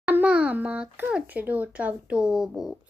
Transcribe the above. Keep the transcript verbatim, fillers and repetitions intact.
A mama, kad će doći autobus?